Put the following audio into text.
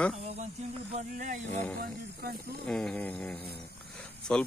ಅವಾಗ ಒಂದ್ ತಿಂಗಳು ಬರಲಿಲ್ಲ, ಇವಾಗ ಬಂದು ಹಿಡ್ಕಂತು. ಹ್ಞೂ ಹ್ಞೂ ಹ್ಞೂ ಹ್ಞೂ ಸ್ವಲ್ಪ.